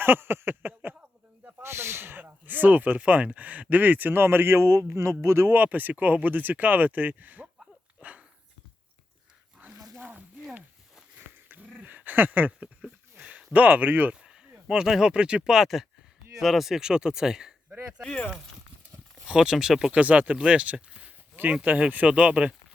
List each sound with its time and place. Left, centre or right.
0.0 s a sound: right
1.6 s speech: right
5.5 s speech: right
8.0 s dog: right
9.6 s dog: right
10.0 s a sound: right
11.4 s dog: right
11.8 s a sound: right
12.5 s a sound: centre
13.2 s speech: centre
14.7 s speech: centre
18.0 s speech: centre
19.2 s speech: centre
19.9 s speech: right